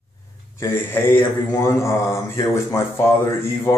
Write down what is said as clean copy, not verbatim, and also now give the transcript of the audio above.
Okay, hey everyone, I'm here with my father, Ivar.